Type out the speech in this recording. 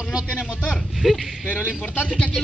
No tiene motor. Pero lo importante es que aquí